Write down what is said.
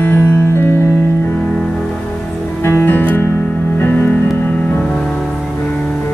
(no speech)